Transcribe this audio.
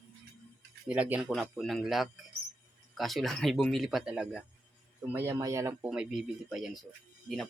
Nilagyan ko na po ng lock. Kaso lang may bumili pa talaga. So maya maya lang po may bibili pa yan. So di na.